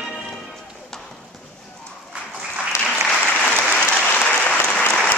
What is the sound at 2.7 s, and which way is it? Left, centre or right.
Applause, left.